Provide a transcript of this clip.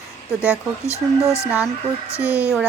তো দেখো কি সুন্দর স্নান করছে ওরা।